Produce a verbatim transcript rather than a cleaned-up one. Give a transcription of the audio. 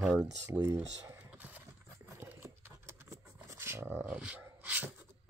Hard sleeves. Um,